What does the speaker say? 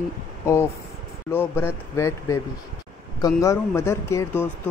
Of low birth weight baby. Kangaroo mother care दोस्तों।